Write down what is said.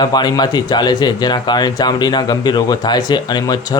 પાણીમાંથી ચાલે છે, જેના કારણે ચામડીના ગંભીર રોગો થાય છે અને મચ્છરો.